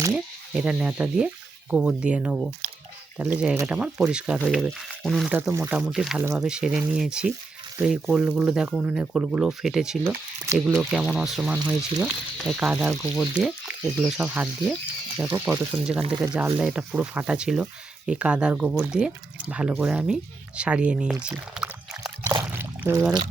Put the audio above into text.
নিয়ে এটা ন্যাতা দিয়ে গোবর দিয়ে নেবো, তাহলে জায়গাটা আমার পরিষ্কার হয়ে যাবে। উনুনটা তো মোটামুটি ভালোভাবে সেরে নিয়েছি। তো এই কোলগুলো দেখো, উনুনের কোলগুলো ফেটেছিল, এগুলো কেমন অসমান হয়েছিল, তাই কাদার গোবর দিয়ে এগুলো সব হাত দিয়ে দেখো কত সুন্দর, যেখান থেকে জাল দেয় এটা পুরো ফাটা ছিল, এই কাদার গোবর দিয়ে ভালো করে আমি সারিয়ে নিয়েছি। তো এবারে।